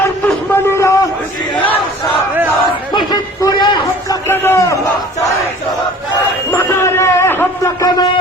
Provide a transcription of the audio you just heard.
দুশ্মনীরা মুর্শিদপুরে হামলা কেন? মাজারে হামলা কেন?